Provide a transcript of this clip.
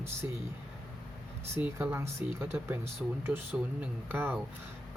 4 c กำลัง 4 ก็จะเป็น 0.019